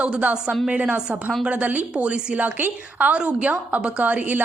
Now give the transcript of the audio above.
ಸೌಧದ ಸಮ್ಮೇಳನ ಸಭಾಂಗಣದಲ್ಲಿ ಪೊಲೀಸ್ ಇಲಾಖೆ, ಆರೋಗ್ಯ, ಅಬಕಾರಿ ಇಲಾಖೆ.